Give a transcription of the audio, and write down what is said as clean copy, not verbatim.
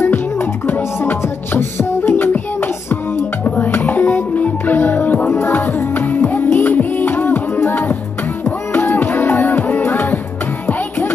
With grace, I touch your soul when you hear me say, boy, let me be your woman. Let me be your woman. Woman, woman, woman. I could.